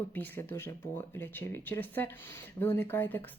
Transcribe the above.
Після дуже боляче. Через це ви уникаєте.